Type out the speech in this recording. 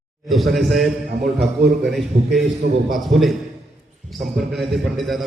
दोसाने साहेब, अमोल ठाकूर, गणेश फुके, विष्णू पाचफुले, संपर्क नेते पंडितदादा.